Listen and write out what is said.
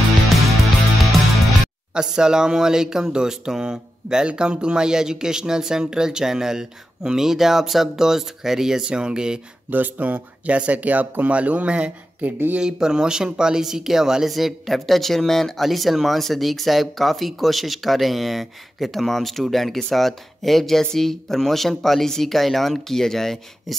अस्सलामुअलैकुम दोस्तों, welcome to my educational central channel। उम्मीद है आप सब दोस्त खैरियत से होंगे। दोस्तों, जैसा कि आपको मालूम है कि DA promotion policy के हवाले से टेवटा चेयरमैन अली सलमान सदीक साहब काफ़ी कोशिश कर रहे हैं कि तमाम स्टूडेंट के साथ एक जैसी प्रमोशन पॉलिसी का ऐलान किया जाए। इस।